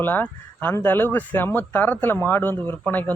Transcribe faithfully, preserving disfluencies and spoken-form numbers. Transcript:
அந்த அளவுக்கு செம்ம தரத்தில் மாடு வந்து விற்பனைக்கு.